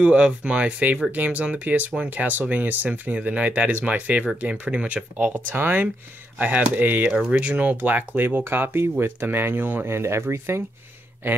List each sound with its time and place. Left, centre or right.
0.0 s speech: right
5.5 s speech: right
6.3 s speech: right
9.8 s speech: right
11.2 s speech: right